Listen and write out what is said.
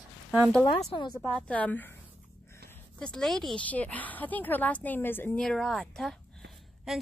The last one was about this lady. I think her last name is Nirat, and